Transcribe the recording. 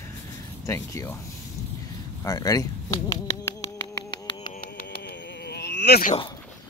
Thank you. All right, ready? Let's go.